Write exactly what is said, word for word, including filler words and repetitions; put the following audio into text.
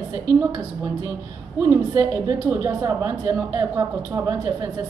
Sɛ Enoch Asubɔnten, wonim sɛ ɛbɛtɔ odwa sɛ aberanteɛ no ɛrekɔ akɔto aberanteɛ fɛn sɛ.